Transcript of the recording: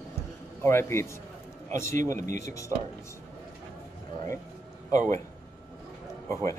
All right, peeps. I'll see you when the music starts. All right? Or when.